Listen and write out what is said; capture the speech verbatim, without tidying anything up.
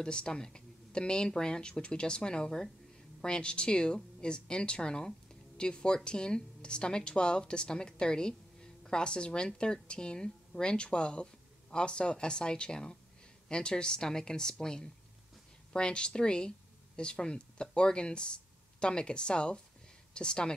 The stomach. The main branch, which we just went over. Branch two is internal, Du fourteen to stomach twelve to stomach thirty, crosses Ren thirteen, Ren twelve, also S I channel, enters stomach and spleen. Branch three is from the organ stomach itself to stomach.